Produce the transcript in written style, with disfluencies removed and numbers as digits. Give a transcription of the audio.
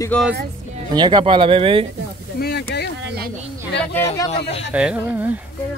Chicos. Muñeca para la bebé. Mira que hay. Para la niña. Pero, bueno.